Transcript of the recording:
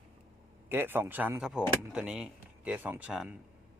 เก๊ะสองชั้นครับผมตัวนี้เก๊ะสองชั้น